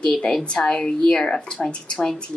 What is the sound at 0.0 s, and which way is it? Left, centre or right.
Speech, left.